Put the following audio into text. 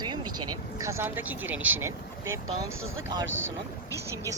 Süyümbike'nin Kazan'daki direnişinin ve bağımsızlık arzusunun bir simgesi.